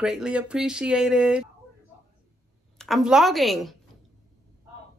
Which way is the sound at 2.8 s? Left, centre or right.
Centre.